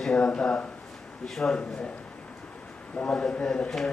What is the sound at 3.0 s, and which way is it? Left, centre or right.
Speech, left.